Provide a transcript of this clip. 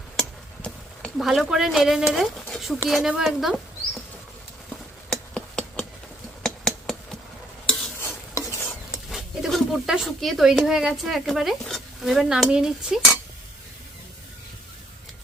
ভালো করে নেড়ে নেড়ে শুকিয়ে নেব একদম। এই দেখুন পুরটা শুকিয়ে তৈরি হয়ে গেছে একেবারে। আমি এবার নামিয়ে নিচ্ছি।